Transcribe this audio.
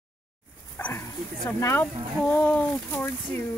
So now pull towards you.